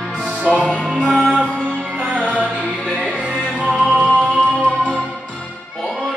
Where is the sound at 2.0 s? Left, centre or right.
Right.